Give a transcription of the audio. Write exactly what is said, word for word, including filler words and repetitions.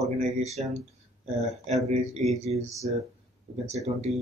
Organization uh, average age is uh, you can say twenty.